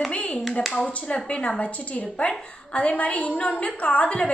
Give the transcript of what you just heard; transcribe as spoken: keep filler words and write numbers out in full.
இந்த பவுச்சில் போய் நான் வச்சுட்டு இருப்பேன். அதே மாதிரி இன்னொன்று காதில்.